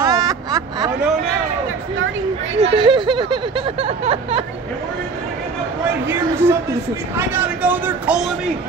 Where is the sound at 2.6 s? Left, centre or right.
Right.